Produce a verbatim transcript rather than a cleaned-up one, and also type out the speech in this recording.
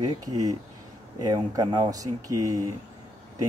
Que é um canal assim que tem